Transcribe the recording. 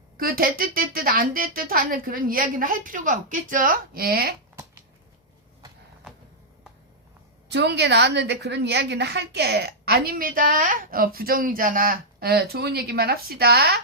그 됐듯 됐듯 안 됐듯 하는 그런 이야기는 할 필요가 없겠죠. 예. 좋은 게 나왔는데 그런 이야기는 할 게 아닙니다. 부정이잖아. 예, 좋은 얘기만 합시다.